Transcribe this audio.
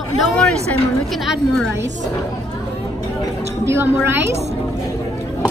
Don't worry, Simon. We can add more rice. Do you want more rice?